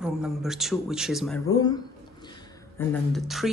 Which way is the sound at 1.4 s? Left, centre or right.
Centre.